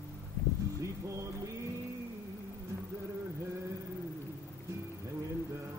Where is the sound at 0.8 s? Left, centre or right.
Right.